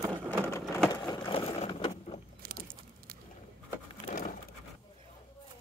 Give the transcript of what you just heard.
(no speech)